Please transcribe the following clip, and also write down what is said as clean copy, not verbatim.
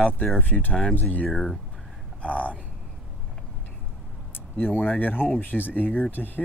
Out there a few times a year. You know, when I get home, she's eager to hear.